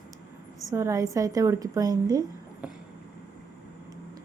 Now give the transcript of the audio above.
So rice అయితే ఉడికిపోయింది.